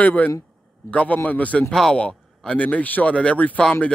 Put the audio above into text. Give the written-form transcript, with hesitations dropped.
When government was in power, and they make sure that every family.